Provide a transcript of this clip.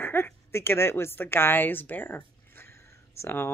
Thinking it was the guy's bear. So.